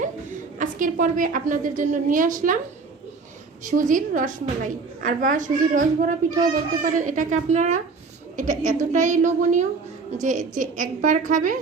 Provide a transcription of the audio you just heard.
আজকের পর্বে আপনাদের জন্য নিয়ে আসলাম সুজির রসমালাই, আর বা সুজির রসভরা পিঠাও বলতে পারেন এটাকে আপনারা। এটা এতটাই লোভনীয় যে একবার খাবে।